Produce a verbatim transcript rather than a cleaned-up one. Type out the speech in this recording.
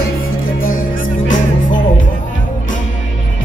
For a while.